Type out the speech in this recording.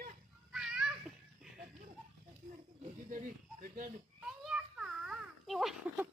ನೀವು.